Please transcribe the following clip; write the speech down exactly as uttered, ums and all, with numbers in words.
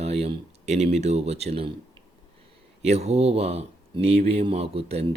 అధ్యాయం ఎనిమిదో వచనం. యెహోవా, నీవే మాకు తండ్రి.